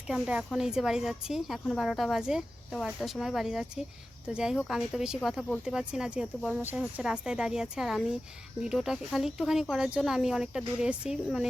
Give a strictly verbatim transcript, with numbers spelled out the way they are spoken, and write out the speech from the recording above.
আমরা এখন এই যে বাড়ি যাচ্ছি, এখন বারোটা বাজে, তো বারোটার সময় বাড়ি যাচ্ছি। তো যাই হোক, আমি তো বেশি কথা বলতে পারছি না, যেহেতু বরমশাই হচ্ছে রাস্তায় দাঁড়িয়ে আছে, আর আমি ভিডিওটা খালি একটুখানি করার জন্য আমি অনেকটা দূরে এসেছি, মানে।